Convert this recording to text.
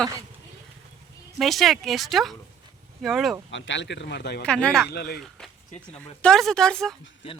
Meshach ಎಷ್ಟು? 7. ಅವ್ನು calculator ಮಾಡ್ದ ಇವಾಗ. ಕನ್ನಡ. ತೋರ್ಸು ತೋರ್ಸು.